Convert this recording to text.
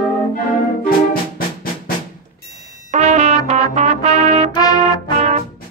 (no speech)